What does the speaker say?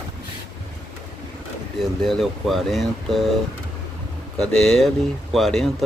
KDL é o 40, KDL 40.